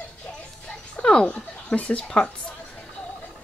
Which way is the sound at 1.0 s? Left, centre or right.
Centre.